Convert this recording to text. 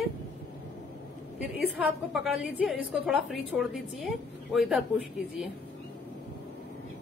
फिर इस हाथ को पकड़ लीजिए, इसको थोड़ा फ्री छोड़ दीजिए, वो इधर पुश कीजिए।